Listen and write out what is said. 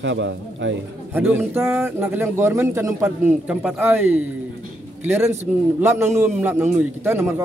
Ba ai. Haduh mynta na ka liang government kam pat ai clearance lap nangno, lap nangno ïa kita namar ka.